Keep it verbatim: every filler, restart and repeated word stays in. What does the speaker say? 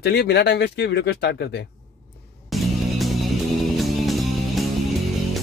चलिए बिना time waste किए वीडियो को स्टार्ट करते हैं।